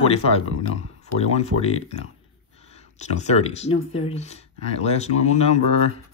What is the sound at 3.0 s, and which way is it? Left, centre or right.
Speech, left.